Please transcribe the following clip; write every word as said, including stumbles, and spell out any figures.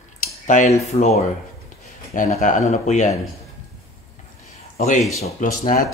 Tile floor. Yan, naka ano na po yan. Okay, so close natin.